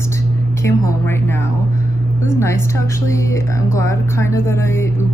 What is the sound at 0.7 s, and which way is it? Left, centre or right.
Speech, centre.